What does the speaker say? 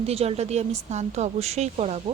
জলটা দিয়ে আমি স্নান তো অবশ্যই করাবো।